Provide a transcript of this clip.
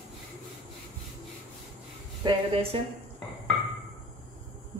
ഇപ്പം ഏകദേശം.